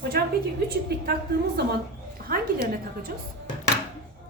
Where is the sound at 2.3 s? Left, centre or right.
Right.